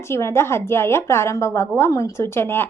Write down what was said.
ಜೀವನದ ಅಧ್ಯಾಯ ಪ್ರಾರಂಭವಾಗುವ ಮುನ್ಸೂಚನೆ.